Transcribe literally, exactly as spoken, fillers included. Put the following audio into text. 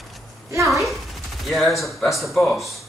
No. Yeah, that's, a, that's the boss.